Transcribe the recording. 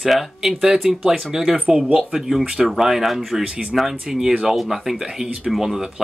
In 13th place, I'm going to go for Watford youngster Ryan Andrews. He's 19 years old, and I think that he's been one of the